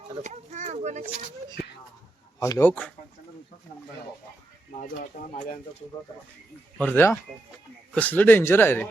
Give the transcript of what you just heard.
Hello, अर्ध्या कसलं danger आहे रे.